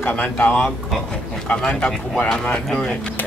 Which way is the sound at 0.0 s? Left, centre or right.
Left.